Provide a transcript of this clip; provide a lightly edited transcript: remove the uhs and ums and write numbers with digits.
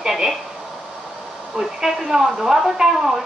車です。お近くのドアボタンを押